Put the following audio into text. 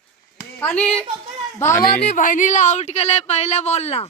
आणि भावानी बहिणीला आउट केलंय पहिल्या बॉलला.